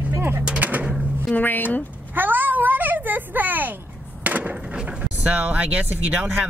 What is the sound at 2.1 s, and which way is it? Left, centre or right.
A child's voice, right.